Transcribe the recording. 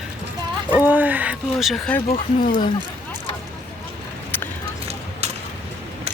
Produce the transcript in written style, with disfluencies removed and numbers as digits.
Ой, Боже, хай Бог милує.